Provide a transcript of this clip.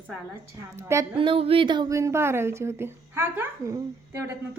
आला छान त्यात वाटलं. 9वी, 10वी आणि 12वीची होती. हा का? हम्म. तेवढ्यात.